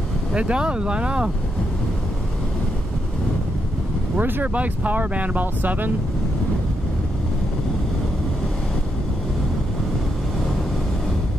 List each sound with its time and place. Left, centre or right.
0.3 s speech: right
4.2 s speech: right
4.6 s speech: right